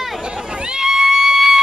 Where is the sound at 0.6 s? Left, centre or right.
Right.